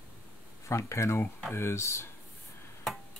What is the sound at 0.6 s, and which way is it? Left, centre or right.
Speech, left.